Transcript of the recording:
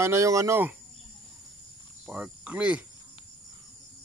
Ano yung ano? Parkley.